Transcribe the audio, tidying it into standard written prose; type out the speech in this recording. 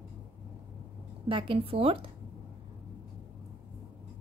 Back and forth.